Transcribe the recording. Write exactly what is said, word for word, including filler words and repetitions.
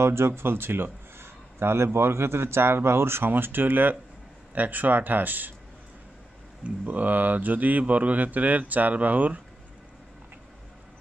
যোগফল ছিল। তাহলে বর্গক্ষেত্রের চার বাহুর সমষ্টি হইলে একশো আঠাশ। যদি বর্গক্ষেত্রের চার বাহুর।